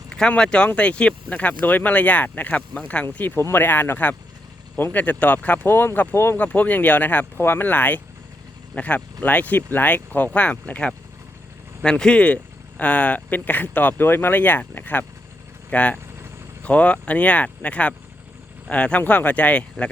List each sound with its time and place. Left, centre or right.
0.1 s speech: centre
3.3 s speech: left
6.4 s speech: centre